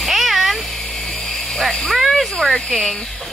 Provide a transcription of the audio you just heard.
And Murray's working.